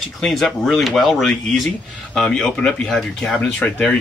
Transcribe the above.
She cleans up really well, really easy. You open it up, you have your cabinets right there.